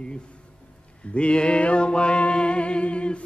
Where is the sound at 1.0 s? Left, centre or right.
Left.